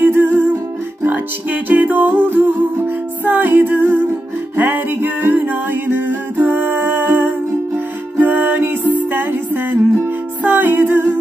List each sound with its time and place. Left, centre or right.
0.0 s music: right